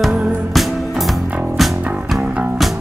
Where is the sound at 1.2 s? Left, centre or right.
Centre.